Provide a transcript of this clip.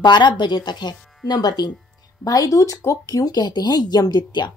12 बजे तक है। नंबर 3, भाई दूज को क्यों कहते हैं यमद्वितीया?